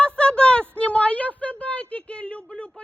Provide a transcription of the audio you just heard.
Себе знімаю, я себе тільки люблю.